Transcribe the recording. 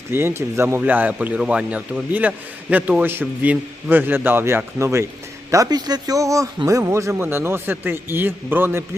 Клієнтів замовляє полірування автомобіля для того, щоб він виглядав як новий. Та після цього ми можемо наносити і бронеплівку.